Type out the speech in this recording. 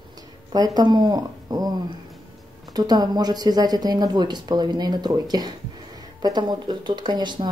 Поэтому кто-то может связать это и на двойке с половиной, и на тройке. Поэтому тут, конечно,